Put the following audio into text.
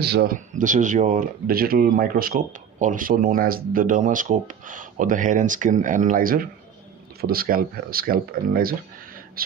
This is your digital microscope, also known as the dermascope or the hair and skin analyzer for the scalp analyzer.